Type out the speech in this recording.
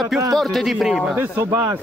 Più forte di prima. Adesso basta.